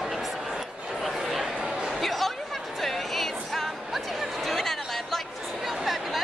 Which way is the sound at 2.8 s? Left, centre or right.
Centre.